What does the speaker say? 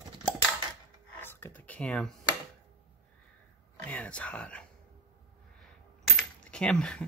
Let's look at the cam. Man, it's hot. The cam.